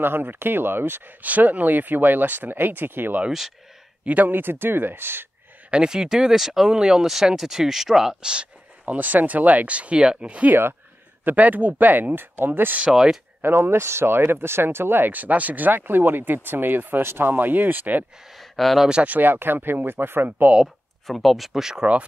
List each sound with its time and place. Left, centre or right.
0.0 s speech: right
1.2 s speech: right
3.3 s speech: centre
4.0 s speech: right
5.7 s speech: centre
8.8 s speech: right
11.2 s speech: right
12.9 s speech: centre
13.4 s speech: right
15.0 s speech: right
18.3 s speech: centre
19.0 s speech: right
20.6 s speech: centre